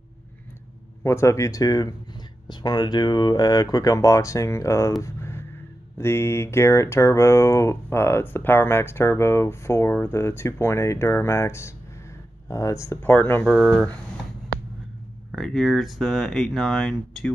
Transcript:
What's up, YouTube? Just wanted to do a quick unboxing of the Garrett Turbo. It's the PowerMax Turbo for the 2.8 Duramax. It's the part number right here. It's the 8921.